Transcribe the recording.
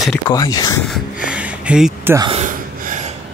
Misericórdia. Eita.